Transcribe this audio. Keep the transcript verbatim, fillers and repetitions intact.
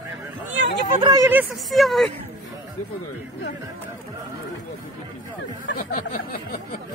Не, мне понравились все вы. Все понравились?